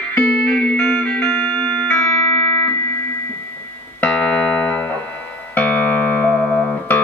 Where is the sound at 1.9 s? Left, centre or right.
Left.